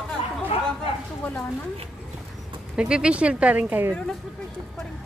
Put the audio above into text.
Ito wala na. Nagpi-face shield pa rin kayo. Pero nagpe-face shield pa rin.